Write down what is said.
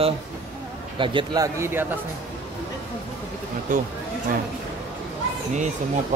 Gadget lagi di atas nih. Nah tuh. Nah. Ini semua.